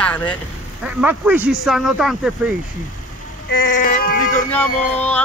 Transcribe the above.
Cane. Ma qui ci stanno tante feci. E ritorniamo.